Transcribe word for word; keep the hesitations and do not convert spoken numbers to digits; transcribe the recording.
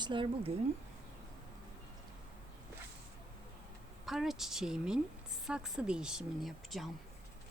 Arkadaşlar, bugün para çiçeğimin saksı değişimini yapacağım.